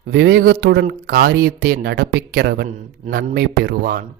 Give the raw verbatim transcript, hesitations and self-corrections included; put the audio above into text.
விவேகத்துடன் காரியத்தை நடப்பிக்கிறவன் நன்மை பெறுவான்.